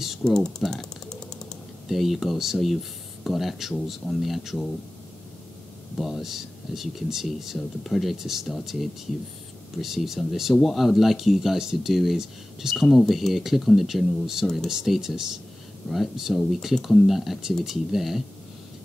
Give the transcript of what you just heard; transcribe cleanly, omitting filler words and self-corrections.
Scroll back, there you go. So you've got actuals on the actual bars, as you can see. So the project has started, you've received some of this. So what I would like you guys to do is just come over here, click on the general, sorry, the status, right? So we click on that activity there.